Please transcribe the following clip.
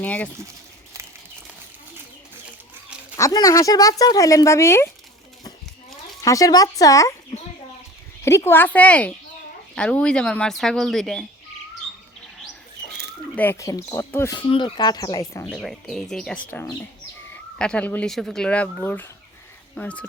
নিয়ে গেছে। আপনি না হাঁসের বাচ্চা উঠাইলেন ভাবি? হাঁসের বাচ্চা রিকু আছে। আর ওই যে আমার মার ছাগল দুইটা, দেখেন কত সুন্দর কাঁঠাল আইছে আমাদের বাড়িতে। এই যে গাছটা আমাদের কাঁঠালগুলি শফিকুলের আব্বুর, আমার।